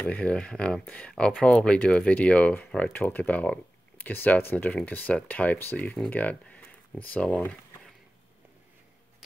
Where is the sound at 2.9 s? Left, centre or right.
Left.